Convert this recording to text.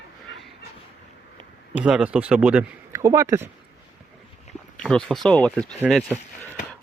Зараз то все буде ховатись, розфасовуватись, пшениця.